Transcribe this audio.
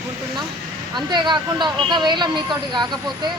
ఉంటున్నాం. అంతేకాకుండా ఒకవేళ మీతోటి కాకపోతే.